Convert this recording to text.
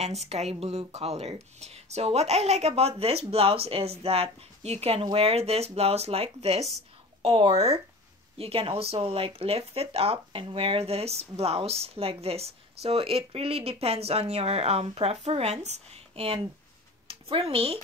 And sky blue color. So what I like about this blouse is that you can wear this blouse like this, or you can also like lift it up and wear this blouse like this. So it really depends on your preference. And for me,